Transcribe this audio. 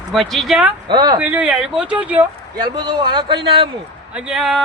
બચી જા. હા. પેલો એલ્બો ચો ગયો? એલ્બો તો વાળા કરીને આવ્યો હું. અલ્યા.